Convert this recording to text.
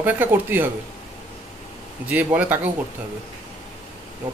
অপেক্ষা করতেই হবে, যে বলে তাকেও করতে হবে।